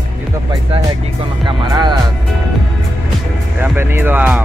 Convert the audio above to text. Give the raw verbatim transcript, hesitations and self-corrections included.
Lindo paisaje aquí con los camaradas que han venido a